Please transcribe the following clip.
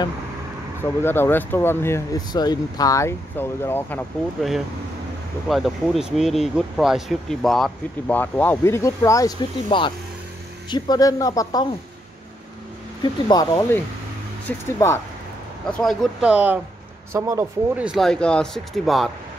So we got a restaurant here. It's in Thai. So we got all kind of food right here. Look like the food is really good price, 50 baht, 50 baht. Wow, really good price, 50 baht. Cheaper than Patong. 50 baht only, 60 baht. That's why good. Some of the food is like 60 baht.